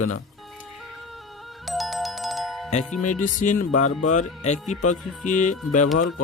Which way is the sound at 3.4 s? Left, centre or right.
Left.